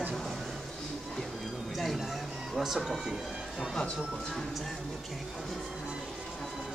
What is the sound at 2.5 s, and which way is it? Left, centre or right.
Speech, centre.